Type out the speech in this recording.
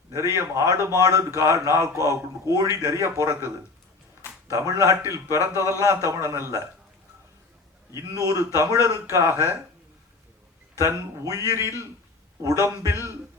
நிறைய ஆடு மாடு கோழி நிறைய பிறக்குது. தமிழ்நாட்டில் பிறந்ததெல்லாம் தமிழன் அல்ல. இன்னொரு தமிழனுக்காக தன் உயிரில் உடம்பில்.